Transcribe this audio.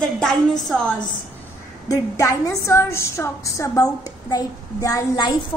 The dinosaurs. The dinosaurs talks about like their life.